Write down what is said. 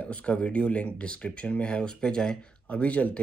उसका video link description में है, उस पर जाएं। अभी चलते।